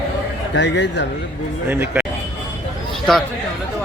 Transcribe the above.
काही काही झालं रे, बोलणं. नाही, काय स्टार्ट.